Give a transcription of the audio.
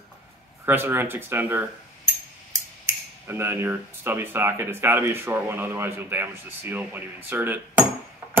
Crescent wrench extender, and then your stubby socket. It's got to be a short one, otherwise you'll damage the seal when you insert it.